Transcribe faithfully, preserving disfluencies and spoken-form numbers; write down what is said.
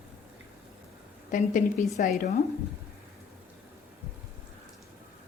தனித்தனி பீஸ் ஆயிரும்.